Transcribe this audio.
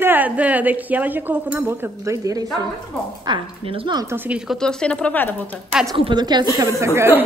Daqui ela já colocou na boca. Doideira isso. Tá muito bom. Ah, menos mal. Então significa que eu tô sendo aprovada, volta. Ah, desculpa, não quero essa câmera nessa cara.